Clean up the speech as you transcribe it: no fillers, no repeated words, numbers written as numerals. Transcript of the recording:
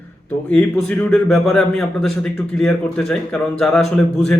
তো এই প্রসিডিউরের ব্যাপারে আমি আপনাদের সাথে একটু ক্লিয়ার করতে চাই, কারণ যারা আসলে বুঝেন।